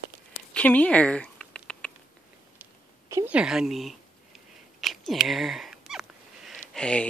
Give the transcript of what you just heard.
Come here. Come here, honey. Come here. Hey.